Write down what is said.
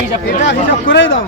এটা হিসাব করেই দাও।